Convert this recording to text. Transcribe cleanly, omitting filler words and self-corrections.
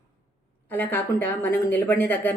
అలా కాకుండా మనం నిలబడిన దగ్గర.